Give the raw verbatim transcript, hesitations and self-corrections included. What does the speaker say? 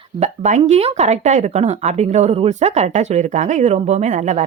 வ- வங்கியும் கரெக்டாக இருக்கணும் அப்படிங்கிற ஒரு ரூல்ஸை கரெக்டாக சொல்லியிருக்காங்க. இது ரொம்பவுமே நல்ல.